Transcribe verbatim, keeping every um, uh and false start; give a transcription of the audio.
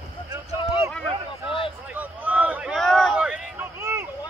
Go blue!